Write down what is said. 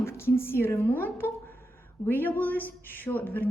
В кінці ремонту виявилось, що дверні